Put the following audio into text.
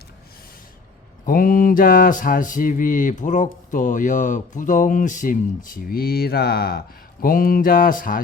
공자 42 불옥도역 부동심 지위라. 공자.